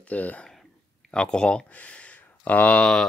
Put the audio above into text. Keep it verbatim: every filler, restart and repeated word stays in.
The alcohol. Uh,